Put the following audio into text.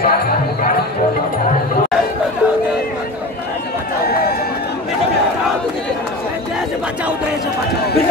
বাঁচাও দেশ বাঁচাও।